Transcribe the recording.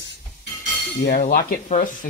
You gotta lock it first.